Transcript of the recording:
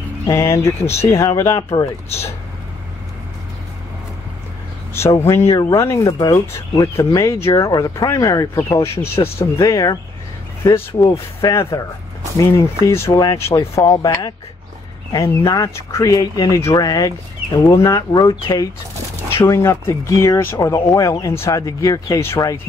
And you can see how it operates. So when you're running the boat with the major or the primary propulsion system there, this will feather, meaning these will actually fall back and not create any drag and will not rotate, chewing up the gears or the oil inside the gear case right here.